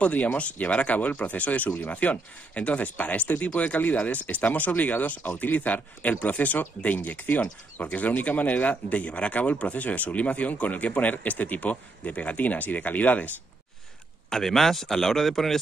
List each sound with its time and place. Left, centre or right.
0.0 s speech: left
14.3 s speech: centre